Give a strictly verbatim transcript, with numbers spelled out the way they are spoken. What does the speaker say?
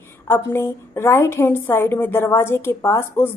अपने right hand side में दरवाजे के पास उस।